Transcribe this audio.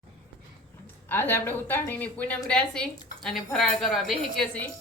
આજે આપણે ઉતાણીની પૂનમ રહ્યા છીએ અને ફરાળ કરવા બેસી ગયા છીએ.